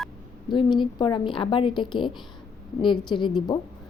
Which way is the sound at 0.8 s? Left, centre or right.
Centre.